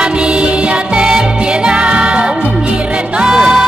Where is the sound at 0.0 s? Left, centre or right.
Right.